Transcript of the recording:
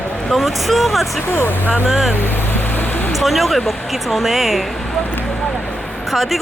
너무 추워가지고 나는 저녁을 먹기 전에.